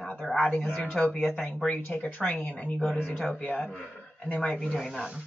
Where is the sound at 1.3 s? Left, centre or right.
Centre.